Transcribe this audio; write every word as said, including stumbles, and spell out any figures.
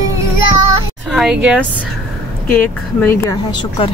I guess cake मिल गया है, शुक्र।